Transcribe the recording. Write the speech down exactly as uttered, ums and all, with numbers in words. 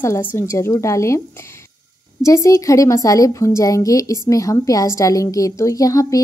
सा लहसुन जरूर डालें। जैसे ही खड़े मसाले भुन जाएंगे इसमें हम प्याज डालेंगे। तो यहाँ पे।